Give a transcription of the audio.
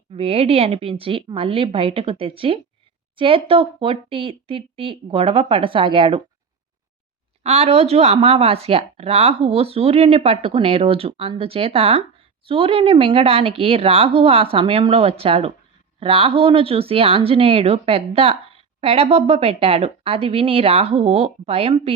వేడి అనిపించి మళ్ళీ బయటకు తెచ్చి చేత్తో కొట్టి తిట్టి గొడవ పడసాగాడు. ఆ రోజు అమావాస్య, రాహువు సూర్యుణ్ణి పట్టుకునే రోజు. అందుచేత సూర్యుని మింగడానికి రాహువు ఆ సమయంలో వచ్చాడు. రాహువును చూసి ఆంజనేయుడు పెద్ద పెడబొబ్బ పెట్టాడు. అది విని రాహువు భయం.